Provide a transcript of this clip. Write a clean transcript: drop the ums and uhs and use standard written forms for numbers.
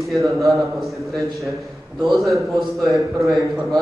Tjedan dana poslije treće doze, postoje prve informacije.